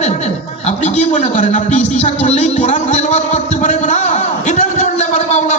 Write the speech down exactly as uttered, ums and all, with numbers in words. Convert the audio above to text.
আপনি কি মনে করেন আপনি ইচ্ছা করলেই কোরআন তেলাওয়াত করতে পারেন না? এটার জন্য আমার মাওলা।